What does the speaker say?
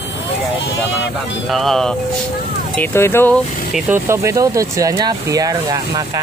Oh. Itu ditutup itu tujuannya biar nggak makan.